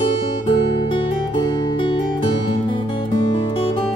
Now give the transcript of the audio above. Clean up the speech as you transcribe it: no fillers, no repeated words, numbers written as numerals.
(no speech)